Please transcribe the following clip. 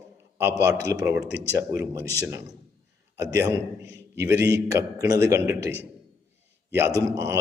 ആ പാർട്ടിയിൽ പ്രവർത്തിച്ച ഒരു മനുഷ്യനാണ്. അദ്ദേഹം ഇവർ ഈ കക്കണത് കണ്ടിട്ട് അതും.